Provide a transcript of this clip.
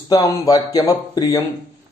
వాక్యమప్రియం.